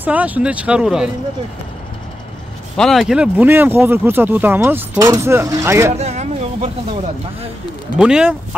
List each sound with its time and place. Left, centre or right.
0.0 s speech: centre
2.8 s speech: centre
5.9 s a sound: right
8.0 s speech: centre